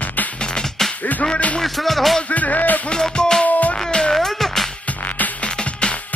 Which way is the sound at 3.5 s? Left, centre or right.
Left.